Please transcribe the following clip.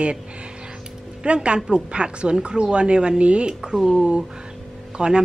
ตร เรื่องการปลูกผักสวนครัวในวันนี้ครู ขอนำ